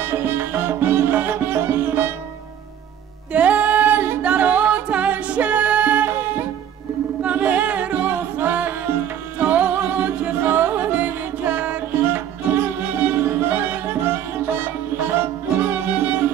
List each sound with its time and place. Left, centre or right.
0.0 s music: right
3.3 s a capella: centre
7.2 s a capella: centre
9.4 s music: centre